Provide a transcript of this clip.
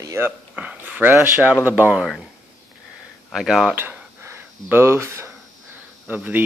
Yep, fresh out of the barn. I got both of the